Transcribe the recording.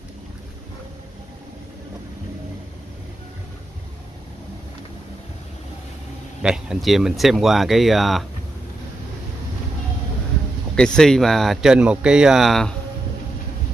Đây anh chị mình xem qua cái một cây si mà trên một cái.